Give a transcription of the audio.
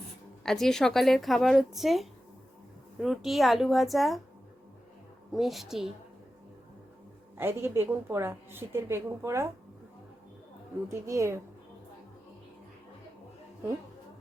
আজকে সকালের খাবার হচ্ছে রুটি, আলু ভাজা, মিষ্টি, আর এদিকে বেগুন পোড়া, শীতের বেগুন পোড়া রুটি দিয়ে।